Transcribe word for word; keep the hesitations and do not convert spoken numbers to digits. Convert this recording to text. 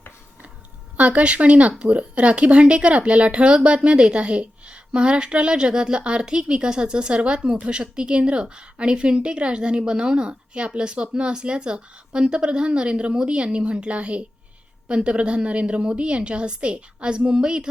आकाशवाणी नागपूर. राखी भांडेकर आपल्याला ठळक बातम्या देत आहे. महाराष्ट्राला जगातलं आर्थिक विकासाचं सर्वात मोठं शक्ती केंद्र आणि फिनटेक राजधानी बनवणं हे आपलं स्वप्न असल्याचं पंतप्रधान नरेंद्र मोदी यांनी म्हटलं आहे. पंतप्रधान नरेंद्र मोदी यांच्या हस्ते आज मुंबई इथं.